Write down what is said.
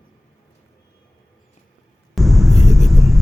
এই যে দেখুন।